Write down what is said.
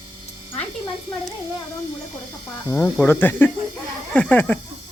Aunty ಮನ್ಸ್ ಮಾಡಿದ್ರೆ ಇಲ್ಲೇ ಯಾವ್ದೋ ಒಂದು ಮೂಲೆ ಕೊಡುತ್ತಪ್ಪ. ಹ್ಞೂ, ಕೊಡುತ್ತೆ.